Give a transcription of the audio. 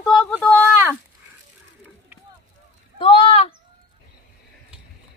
多不多啊？多。